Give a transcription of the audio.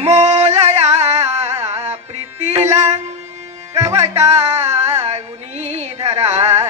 मोलया प्रीतीला कवटाळुनी धरा.